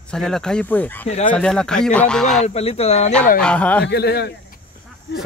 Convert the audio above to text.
Sale a la calle, pues. Mira, sale a la calle, pues. Igual al palito de Daniela, ¿ves? Ajá.